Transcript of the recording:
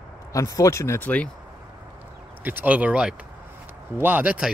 Unfortunately, it's overripe. Wow, that tastes